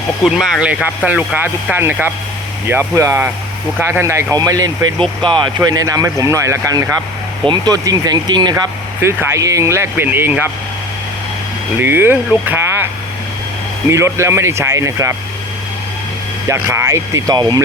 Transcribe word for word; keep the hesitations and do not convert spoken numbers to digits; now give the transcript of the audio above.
ขอบคุณมากเลยครับ ท่านลูกค้าทุกท่านนะครับ เดี๋ยวเผื่อลูกค้าท่านใดเขาไม่เล่น Facebook ก็ช่วยแนะนำให้ผมหน่อยละกันนะครับ ผมตัวจริงเสียงจริงนะครับ ซื้อขายเองแลกเปลี่ยนเองครับ หรือลูกค้า มีรถแล้วไม่ได้ใช้นะครับ อยากขายติดต่อผม